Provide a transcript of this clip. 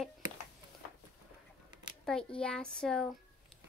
But yeah, so.